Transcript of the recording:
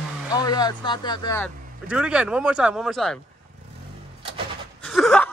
Oh yeah, it's not that bad. Do it again, one more time, one more time.